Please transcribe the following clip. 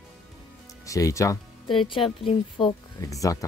Și aici? Trecea prin foc. Exact.